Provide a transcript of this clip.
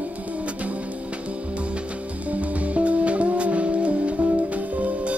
(no speech)